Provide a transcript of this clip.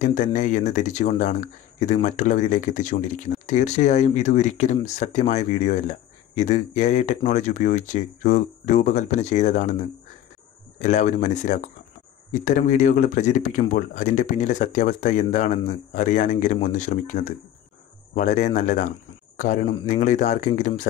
തന്നെ എന്ന് ധരിച്ചുകൊണ്ടാണ് ഇത് മറ്റുള്ളവരിലേക്ക് എത്തിച്ചുകൊണ്ടിരിക്കുന്നത്. തീർച്ചയായും ഇത് ഒരിക്കലും സത്യമായ വീഡിയോ അല്ല. ഇത് AI technology ഉപയോഗിച്ച് രൂപകൽപ്പന ചെയ്തതാണെന്ന് എല്ലാവരും മനസ്സിലാക്കുക. ഇത്തരം വീഡിയോകൾ പ്രചരിപ്പിക്കുമ്പോൾ അതിന്റെ പിന്നിലെ സത്യാവസ്ഥ എന്താണെന്ന് അറിയാനെങ്കിലും ഒന്ന് ശ്രമിക്കുന്നത് വളരെ നല്ലതാണ്. കാരണം നിങ്ങളിത് ആർക്കെങ്കിലും